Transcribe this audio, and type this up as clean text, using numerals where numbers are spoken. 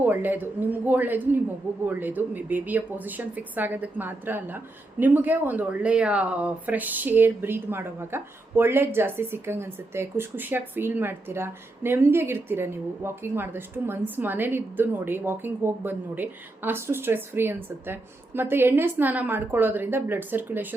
ಒಳ್ಳೆಯದು, ನಿಮಗೂ ಒಳ್ಳೆಯದು, ನಿಮ್ಮ ಮಗುಗೂ ಒಳ್ಳೆಯದು. ಬೇಬಿಯ ಪೊಸಿಷನ್ ಫಿಕ್ಸ್ ಆಗೋದಕ್ಕೆ ಮಾತ್ರ ಅಲ್ಲ, ನಿಮಗೆ ಒಂದು ಒಳ್ಳೆಯ ಫ್ರೆಶ್ ಏರ್ ಬ್ರೀದ್ ಮಾಡುವಾಗ ಒಳ್ಳೇದು ಜಾಸ್ತಿ ಸಿಕ್ಕಂಗೆ ಅನಿಸುತ್ತೆ. ಖುಷಿ ಖುಷಿಯಾಗಿ ಫೀಲ್ ಮಾಡ್ತೀರಾ, ನೆಮ್ಮದಿಯಾಗಿರ್ತೀರ ನೀವು. ವಾಕಿಂಗ್ ಮಾಡಿದಷ್ಟು ಮನ್ಸು ಮನೇಲಿದ್ದು ನೋಡಿ, ವಾಕಿಂಗ್ ಹೋಗಿ ಬಂದು ನೋಡಿ, ಅಷ್ಟು ಸ್ಟ್ರೆಸ್ ಫ್ರೀ ಅನಿಸುತ್ತೆ. ಮತ್ತು ಎಣ್ಣೆ ಸ್ನಾನ ಮಾಡ್ಕೊಳ್ಳೋದ್ರಿಂದ ಬ್ಲಡ್ ಸರ್ಕ್ಯುಲೇಷನ್.